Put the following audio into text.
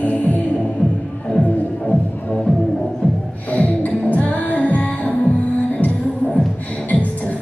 And all I wanna do is to.